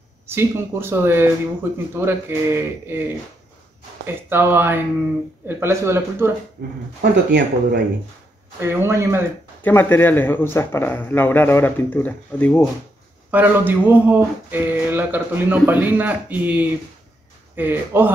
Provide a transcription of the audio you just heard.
Sí, un curso de dibujo y pintura que estaba en el Palacio de la Cultura. ¿Cuánto tiempo duró allí? Un año y medio. ¿Qué materiales usas para elaborar ahora pintura o dibujo? Para los dibujos, la cartulina opalina y hojas.